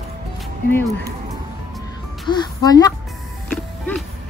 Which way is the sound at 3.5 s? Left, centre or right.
Centre.